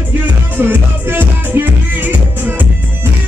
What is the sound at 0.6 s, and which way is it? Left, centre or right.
Music, right.